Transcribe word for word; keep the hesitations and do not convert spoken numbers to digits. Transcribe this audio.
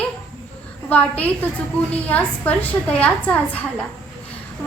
वाटेत चुकून या स्पर्श तयाचा झाला.